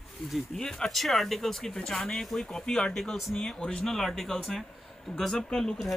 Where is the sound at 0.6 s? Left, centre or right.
Centre.